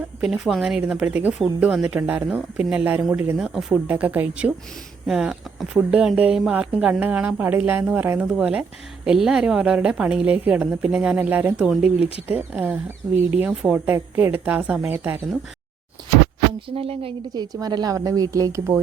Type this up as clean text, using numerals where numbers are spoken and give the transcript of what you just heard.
പിന്നെ അങ്ങനെ ഇരുന്നപ്പോഴത്തേക്ക് ഫുഡ് വന്നിട്ടുണ്ടായിരുന്നു. പിന്നെ എല്ലാവരും കൂടി ഇരുന്ന് ഫുഡൊക്കെ കഴിച്ചു. ഫുഡ് കണ്ടു കഴിയുമ്പോൾ ആർക്കും കണ്ണ് കാണാൻ പാടില്ല എന്ന് പറയുന്നത് പോലെ എല്ലാവരും അവരവരുടെ പണിയിലേക്ക് കിടന്നു. പിന്നെ ഞാൻ എല്ലാവരെയും തോണ്ടി വിളിച്ചിട്ട് വീഡിയോയും ഫോട്ടോയൊക്കെ എടുത്ത ആ സമയത്തായിരുന്നു. ഫംഗ്ഷനെല്ലാം കഴിഞ്ഞിട്ട് ചേച്ചിമാരെല്ലാം അവരുടെ വീട്ടിലേക്ക് പോയി.